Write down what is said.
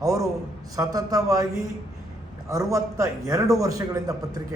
ಅವರು ಸತತವಾಗಿ 62 ವರ್ಷಗಳಿಂದ ಪತ್ರಿಕೆ.